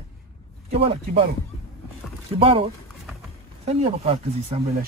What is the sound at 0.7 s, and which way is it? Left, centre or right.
Speech, centre.